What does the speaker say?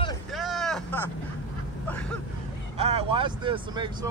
Yeah. All right, watch this to make sure.